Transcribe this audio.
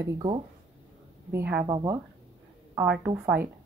There we go. We have our R2 file.